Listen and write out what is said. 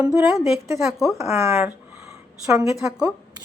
বন্ধুরা দেখতে থাকো আর সঙ্গে থাকো।